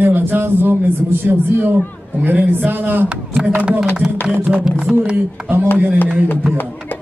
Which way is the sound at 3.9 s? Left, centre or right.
Centre.